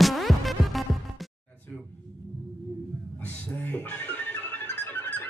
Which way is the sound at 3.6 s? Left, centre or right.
Left.